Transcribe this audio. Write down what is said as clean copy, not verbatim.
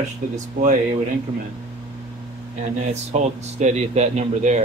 The display, it would increment, and it's holding steady at that number there.